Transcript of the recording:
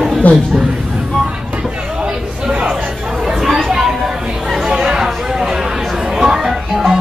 Thanks, Dan.